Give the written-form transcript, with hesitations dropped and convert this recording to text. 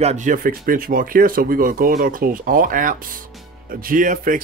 Got GFXBenchmark here, so we're going to go and close all apps. GFX